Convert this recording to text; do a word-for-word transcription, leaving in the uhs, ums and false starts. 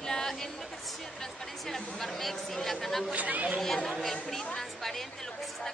La, en un ejercicio de transparencia, la Coparmex y la Canaco están pidiendo que el P R I transparente lo que se está